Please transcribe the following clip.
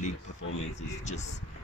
League performance is just